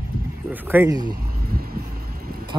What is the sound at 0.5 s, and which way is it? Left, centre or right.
Speech, centre.